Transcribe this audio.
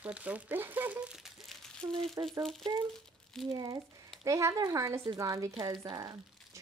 What's open? The lid was open? Yes. They have their harnesses on because